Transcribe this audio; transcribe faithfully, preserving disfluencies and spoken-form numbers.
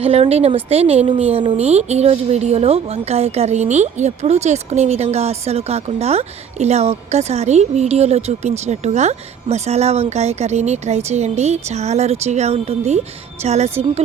Hello అండి, నమస్తే. నేను మీ అనుని. ఈరోజు వీడియోలో వంకాయ కర్రీని ఎప్పుడూ చేసుకునే విధంగా అస్సలు కాకుండా ఇలా ఒక్కసారి వీడియోలో చూపించినట్టుగా మసాలా వంకాయ కర్రీని ట్రై చేయండి. చాలా రుచిగా ఉంటుంది. చాలా సింపుల్.